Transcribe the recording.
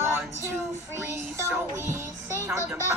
1, 2, 3, so we say the